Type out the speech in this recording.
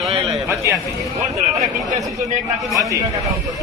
85. કોણ દલાલ? 85 તો એક નાખી.